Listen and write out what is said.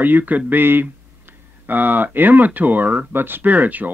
You could be immature but spiritual.